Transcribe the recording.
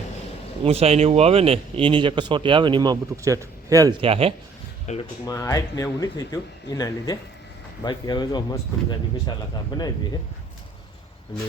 ઊંચાઈને એવું આવે ને, એની જે કસોટી આવે ને, એમાં બટુક શેઠ ફેલ થયા છે. એટલે ટૂંકમાં હાઈટ ને એવું નથી થયું એના લીધે. બાકી હવે જો મસ્ત મજાની મસાલા ચા બનાવી છે અને.